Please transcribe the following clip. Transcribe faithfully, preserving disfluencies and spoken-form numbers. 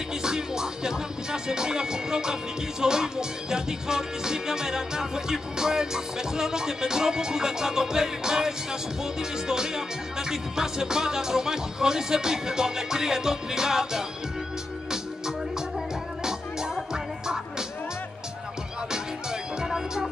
Μου και θα έρθει να σε βρει αφού πρώτα φύγει η ζωή μου. Γιατί είχα ορκιστεί μια μέρα να έρθω εκεί που μένεις, με χρόνο και με τρόπο που δεν θα το περιμένεις. Να σου πω την ιστορία μου, να τη θυμάσαι πάντα. Τρομάχη χωρίς επίθετο, νεκρή ετών τριάντα. Χωρίς εμένα με τα σκληρά θα του ανέξω του λευκού. Και κανονικά.